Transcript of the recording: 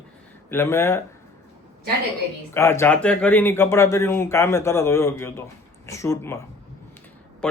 એટલે મેં જાતે કરી. આ જાતે કરીને કપડાં પહેરીને હું કામે તરત વયો ગયો હતો શૂટમાં.